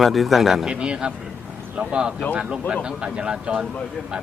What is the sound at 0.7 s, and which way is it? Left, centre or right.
Speech, centre.